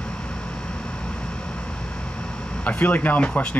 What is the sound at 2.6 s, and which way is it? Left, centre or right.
Speech, left.